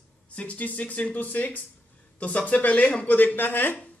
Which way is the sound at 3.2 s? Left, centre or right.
Left.